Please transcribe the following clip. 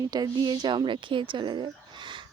দিয়ে যাও, আমরা খেয়ে চলে যাই।